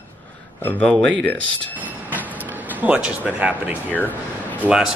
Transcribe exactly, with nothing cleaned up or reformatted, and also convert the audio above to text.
The latest. Much has been happening here the last